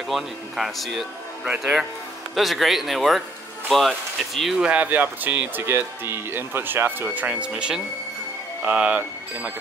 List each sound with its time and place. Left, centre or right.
0.1 s speech: centre
4.6 s speech: centre